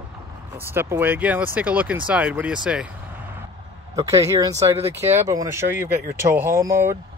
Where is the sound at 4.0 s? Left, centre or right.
Centre.